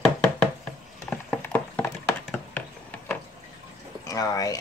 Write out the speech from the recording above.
Alright,